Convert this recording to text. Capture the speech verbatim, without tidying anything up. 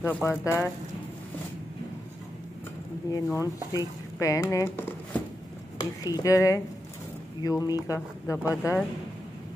ज़बरदस्त। ये non stick pan है, ये फीडर है योमी का, ज़बरदस्त।